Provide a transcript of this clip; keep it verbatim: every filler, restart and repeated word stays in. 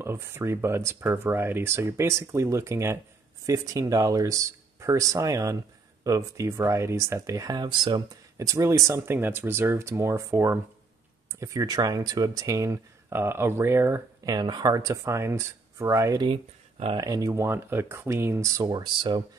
Of three buds per variety. So you're basically looking at fifteen dollars per scion of the varieties that they have. So it's really something that's reserved more for if you're trying to obtain uh, a rare and hard to find variety uh, and you want a clean source. So